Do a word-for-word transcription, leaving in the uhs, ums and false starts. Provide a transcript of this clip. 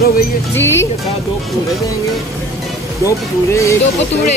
हो गई है जी। के साथ दो भटूरे देंगे, दो भटूरे, एक दो भटूरे।